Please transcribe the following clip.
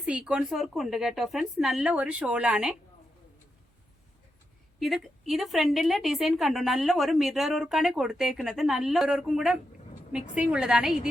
Sequence വർക്കും ഉണ്ട് കേട്ടോ ഫ്രണ്ട്സ്. നല്ല ഒരു ഷോളാണ് ഇത്. ഫ്രണ്ടിലെ ഡിസൈൻ കണ്ടു, നല്ല ഒരു മിറർ വർക്കാണ് കൊടുത്തേക്കുന്നത്. നല്ല വർക്കും കൂടെ മിക്സിംഗ് ഉള്ളതാണ്.